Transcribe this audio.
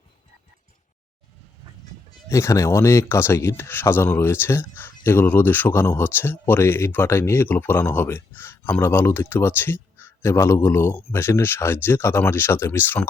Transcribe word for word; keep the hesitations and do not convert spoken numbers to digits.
এখানে অনেক কাঁচা ইট সাজানো রয়েছে, এগুলো রোদে শুকানো হচ্ছে, পরে ইট ভাটায় নিয়ে এগুলো পোড়ানো হবে। আমরা বালু দেখতে পাচ্ছি, এই বালুগুলো মেশিনের সাহায্যে কাদামাটির সাথে মিশ্রণ।